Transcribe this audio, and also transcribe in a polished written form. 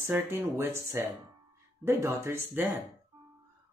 Certain witch said, "Thy daughter is dead."